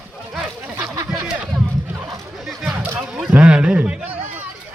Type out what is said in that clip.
டேய்.